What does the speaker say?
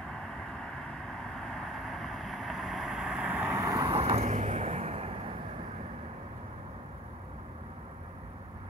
(no speech)